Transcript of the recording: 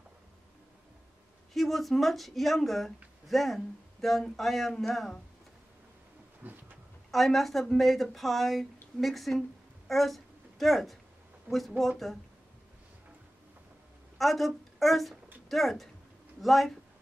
He was much younger then than I am now. I must have made a pie mixing earth dirt with water. Out of earth dirt, life.